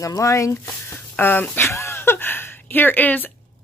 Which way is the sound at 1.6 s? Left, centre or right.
Left.